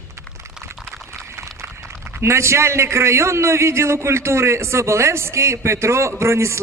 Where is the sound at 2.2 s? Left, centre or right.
Right.